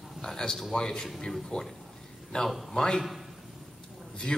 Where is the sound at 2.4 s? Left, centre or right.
Centre.